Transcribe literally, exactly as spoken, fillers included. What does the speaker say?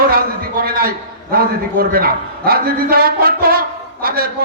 রাজনীতি করে নাই, রাজনীতি করবে না। রাজনীতি যারা করতো তাদের।